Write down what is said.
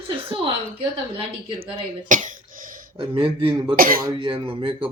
શું આવે કયો તમે લાડી ક્યોર કરાવી પછી? મહેંદી ને બધું આવી જાય એમાં મેકઅપ.